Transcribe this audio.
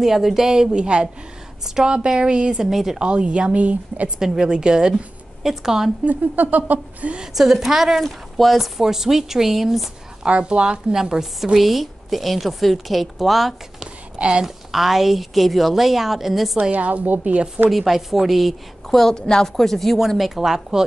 The other day we had strawberries and made it all yummy. It's been really good. It's gone. So the pattern was for Sweet Dreams, our block number 3, the Angel Food Cake block. And I gave you a layout, and this layout will be a 40 by 40 quilt. Now, of course, if you want to make a lap quilt,